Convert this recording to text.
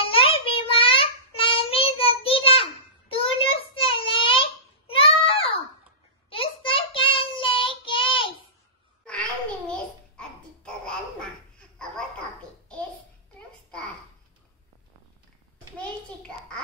Hello everyone, my name is Adita. Do rooster lay? No! Rooster can lay eggs. My name is Adita Verma. Our topic is rooster. Music.